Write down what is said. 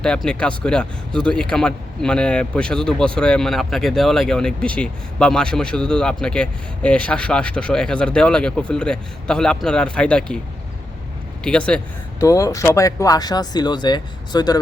আপনি কাজ কইরা যদি ইকামার মানে পয়সা যদি বছরে মানে আপনাকে দেওয়া লাগে অনেক বেশি, বা মাসে মাসে যদি আপনাকে 700, 800, 1000 দেওয়া লাগে কফিলরে, তাহলে আপনার আর ফায়দা কি? ঠিক আছে? তো সবাই একটু আশা ছিল যে সৌদি আরবে।